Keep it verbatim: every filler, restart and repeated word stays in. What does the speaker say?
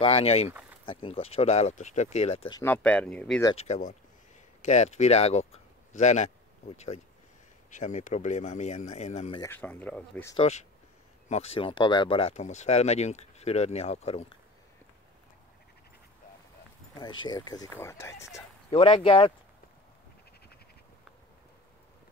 Lányaim, nekünk az csodálatos, tökéletes napernyő, vizecske van, kert, virágok, zene, úgyhogy semmi problémám ilyen, én nem megyek strandra, az biztos. Maximum Pavel barátomhoz felmegyünk, fürödni, ha akarunk. Na és érkezik Altaj Cica. Jó reggelt!